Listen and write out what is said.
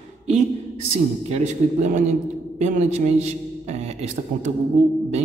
E sim, quero excluir permanentemente esta conta Google.